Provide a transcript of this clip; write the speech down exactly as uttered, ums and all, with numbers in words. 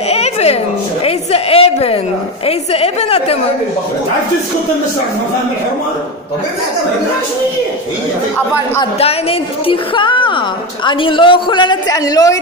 אבן? איזה אבן? איזה אבן אתם... تعرف تسكت المسرح فاهم الحرمة؟ אבל עדיין אין פתיחה. אני לא יכולה לצאת, אני לא.